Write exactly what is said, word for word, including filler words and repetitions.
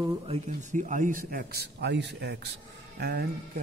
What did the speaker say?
I can see ice axe, ice axe and.